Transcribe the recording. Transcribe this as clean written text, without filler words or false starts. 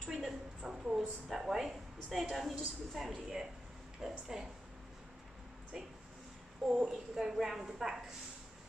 Between the front paws that way. It's there done, you just haven't found it yet. It's there. See? Or you can go round the back.